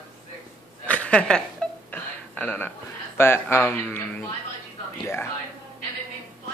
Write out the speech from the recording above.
I don't know. But, yeah.